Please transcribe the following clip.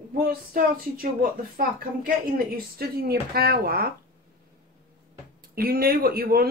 What started your what the fuck? I'm getting that you stood in your power. You knew what you